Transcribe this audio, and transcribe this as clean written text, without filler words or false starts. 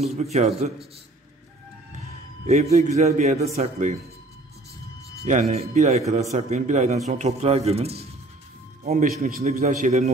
Bu kağıdı evde güzel bir yerde saklayın. Yani bir ay kadar saklayın. Bir aydan sonra toprağa gömün. 15 gün içinde güzel şeylerin